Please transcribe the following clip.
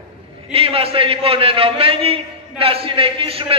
Είμαστε λοιπόν ενωμένοι να συνεχίσουμε.